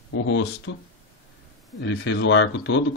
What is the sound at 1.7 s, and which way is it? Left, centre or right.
Speech, left.